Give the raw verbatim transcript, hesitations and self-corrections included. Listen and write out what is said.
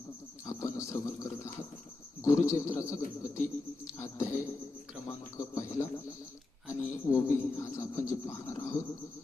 आपण श्रवण करत आहात गुरुचरित्राचा गणपती, अध्याय क्रमांक पहिला आणि ओवी आज आपण जे पाहणार आहोत.